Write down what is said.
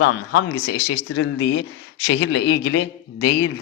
Hangisi eşleştirildiği şehirle ilgili değildir?